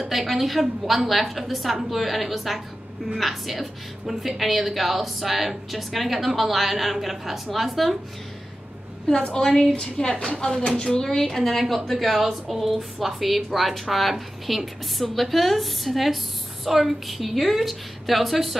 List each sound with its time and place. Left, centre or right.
0.0 s a woman's voice: centre
9.2 s a woman's voice: centre
11.2 s a woman's voice: centre